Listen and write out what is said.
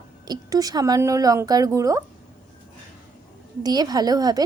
একটু সামান্য লঙ্কার গুঁড়ো দিয়ে ভালোভাবে।